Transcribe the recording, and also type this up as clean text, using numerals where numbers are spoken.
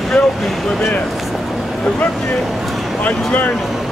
Buildings were there. You're looking, are you learning?